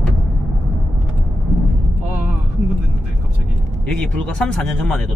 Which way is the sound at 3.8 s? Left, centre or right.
Centre.